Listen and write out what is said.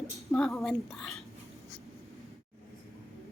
มาเอาแว่นตา